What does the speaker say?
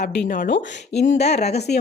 அப்படின்னாலும் இந்த ரகசிய